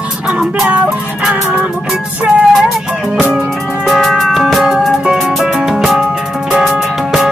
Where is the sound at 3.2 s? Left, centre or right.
Centre.